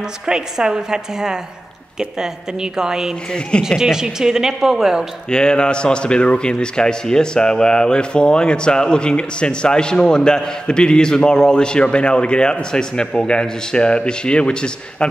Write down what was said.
Creek, so we've had to get the new guy in to introduce you to the netball world. Yeah, no, it's nice to be the rookie in this case here. So we're flying. It's looking sensational, and the beauty is with my role this year, I've been able to get out and see some netball games this year, which is